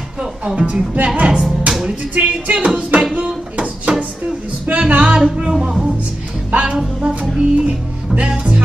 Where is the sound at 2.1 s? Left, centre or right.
Right.